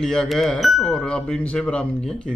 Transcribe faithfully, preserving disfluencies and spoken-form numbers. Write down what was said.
लिया गया है और अब इनसे बरामदगी की।